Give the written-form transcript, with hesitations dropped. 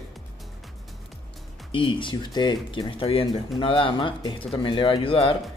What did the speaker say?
Y si usted, quien me está viendo, es una dama, esto también le va a ayudar.